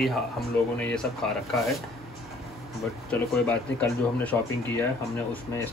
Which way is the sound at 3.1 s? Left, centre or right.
Centre.